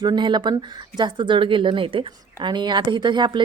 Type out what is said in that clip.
न्यायला पण जास्त जड गेलं नाही ते. आणि आता इथं हे आपले.